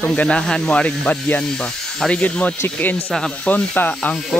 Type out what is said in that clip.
Kung ganahan mo arig Badian ba. Ari gyud mo check-in sa Punta Angko.